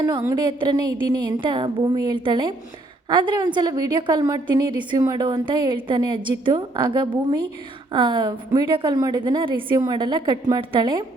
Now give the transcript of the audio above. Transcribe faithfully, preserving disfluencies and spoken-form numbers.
ನಾನು ಅಂಗಡಿ ಹತ್ರನೇ ಇದ್ದೀನಿ ಅಂತ ಭೂಮಿ ಹೇಳ್ತಾಳೆ. ಆದರೆ ಒಂದ್ಸಲ ವೀಡಿಯೋ ಕಾಲ್ ಮಾಡ್ತೀನಿ, ರಿಸೀವ್ ಮಾಡು ಅಂತ ಹೇಳ್ತಾನೆ ಅಜಿತ್ತು. ಆಗ ಭೂಮಿ ವೀಡಿಯೋ ಕಾಲ್ ಮಾಡೋದನ್ನು ರಿಸೀವ್ ಮಾಡಲ್ಲ, ಕಟ್ ಮಾಡ್ತಾಳೆ.